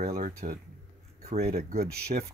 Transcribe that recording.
Trailer to create a good shift.